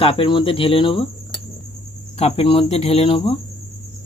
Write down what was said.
কাপের মধ্যে ঢেলে নেব। কাপের মধ্যে ঢেলে নেব।